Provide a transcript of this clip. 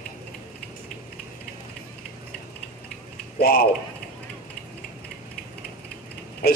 Wow.